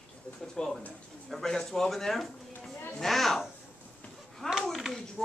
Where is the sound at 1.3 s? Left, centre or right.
Centre.